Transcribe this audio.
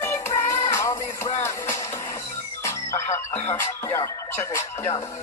Army's rap. Uh-huh, uh-huh, yeah, check it, yeah.